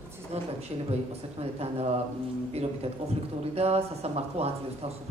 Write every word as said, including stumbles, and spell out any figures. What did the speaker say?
ნორმები შეიძლება იყოს ერთმანეთთან პირობითად კონფლიქტური და სასამართლო აძლევს.